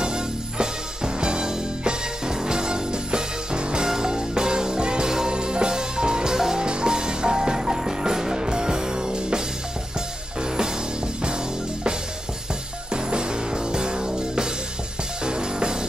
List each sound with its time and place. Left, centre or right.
0.0 s music: right
11.2 s music: right
12.9 s music: right